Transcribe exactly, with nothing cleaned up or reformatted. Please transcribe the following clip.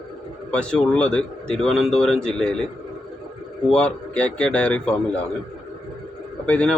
പശു ഉള്ളത് തിരുവനന്തപുരം ജില്ലയിൽ പൂവാർ K K diary ഫാമിലാണ്. അപ്പോൾ ഇതിനെ.